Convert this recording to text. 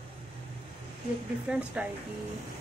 ये एक different style की।